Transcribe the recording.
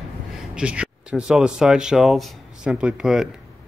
Just to install the side shelves, simply put